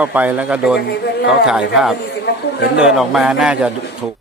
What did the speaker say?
าไปแล้วก็โดนเขาถ่ายภาพ เห็นเดินออกมาน่าจะถูก